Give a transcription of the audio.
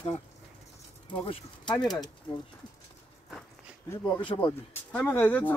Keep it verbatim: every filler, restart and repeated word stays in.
نه. باقیش کن. همین قدر. باقیش. این باقیشو باید. همین قدر.